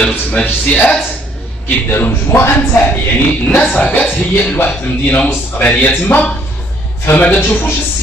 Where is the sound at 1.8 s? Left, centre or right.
Left.